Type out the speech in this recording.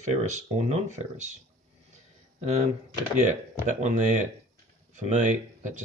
Ferrous or nonferrous. But yeah, that one there, for me, that